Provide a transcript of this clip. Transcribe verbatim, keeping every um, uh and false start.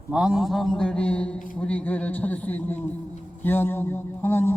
많은 사람들이 우리 교회를 찾을 수 있는 귀한 하나님.